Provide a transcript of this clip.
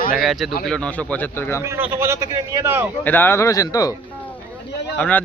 দেখা যাচ্ছে 2 কিলো 975 গ্রাম। এটা আড়া ধরেছেন তো আপনারা?